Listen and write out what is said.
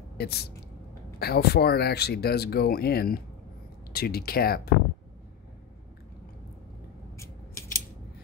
It's how far it actually does go in to decap.